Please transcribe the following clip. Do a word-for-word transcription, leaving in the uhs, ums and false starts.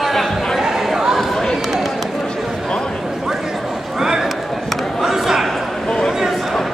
Other side.